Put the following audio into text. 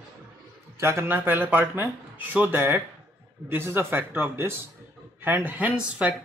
क्या करना है पहले पार्ट में? Show that this is a factor of this and hence